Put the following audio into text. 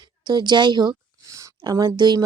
তো যাই হোক, আমার দুই।